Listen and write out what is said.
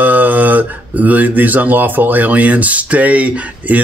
these unlawful aliens stay